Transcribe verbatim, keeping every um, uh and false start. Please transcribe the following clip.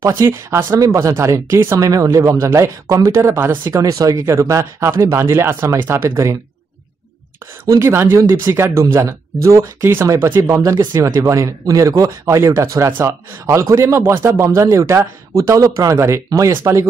पछि आश्रममै बस्न थालिन्। केही समयमै उनले बमजनलाई कम्प्युटर र भाषा सिकाउने सहयोगीका रूपमा आफ्नै भान्जीलाई आश्रममा स्थापित गरिन्। उनकी भान्जी हुन् दीपशिखा डुम्जन, जो केही समयपछि बमजनकी श्रीमती बनिन्। उनीहरूको अहिले एउटा छोरा छ। हलखुरेमा बस्दा बमजनले एउटा उताउलो प्रण गरे, म यसपालिको।